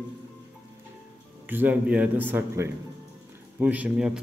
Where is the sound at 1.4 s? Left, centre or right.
Centre.